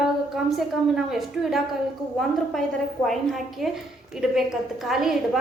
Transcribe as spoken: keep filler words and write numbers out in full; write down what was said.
Come ಸೆ come ನಾವು ಎಷ್ಟು ಇಡೋಕ್ಕಾಗಲಿಕ್ಕೂ ಒಂದು ರೂಪಾಯಿದಾರ ಕಾಯಿನ್ ಹಾಕಿ ಇಡ್ಬೇಕಂತ, ಖಾಲಿ ಇಡಬಾರ್ದು.